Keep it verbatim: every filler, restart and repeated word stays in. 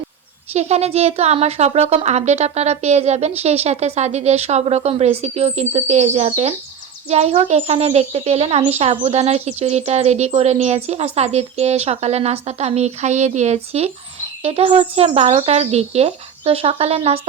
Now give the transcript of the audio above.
সেখানে যেহেতু আমার সব রকম আপডেট আপনারা পেয়ে যাবেন, সেই সাথে সাদিদের সব রকম রেসিপিও কিন্তু পেয়ে যাবেন। যাই হোক, এখানে দেখতে পেলেন আমি সাবুদানার খিচুড়িটা রেডি করে নিয়েছি আর সাদিদকে সকালের নাস্তাটা আমি খাইয়ে দিয়েছি। এটা হচ্ছে বারোটার দিকে। তো সকালের নাস্তা।